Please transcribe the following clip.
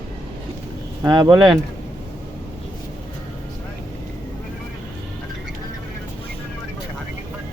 হ্যাঁ বলেন।